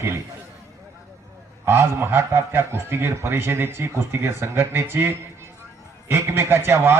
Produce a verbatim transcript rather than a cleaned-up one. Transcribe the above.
केली. आज महाराष्ट्रातल्या कुस्तीगीर परिषदेची, कुस्तीगीर संघटनेची एकमेकाच्या वाद.